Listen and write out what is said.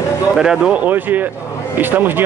Vereador, hoje estamos diante